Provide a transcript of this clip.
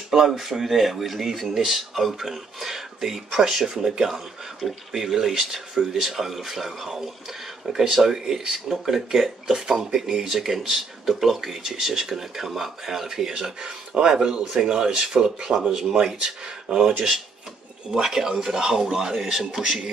Blow through there, we're leaving this open. The pressure from the gun will be released through this overflow hole. Okay, so it's not going to get the thump it needs against the blockage, it's just going to come up out of here. So I have a little thing like this full of plumber's mate, and I just whack it over the hole like this and push it.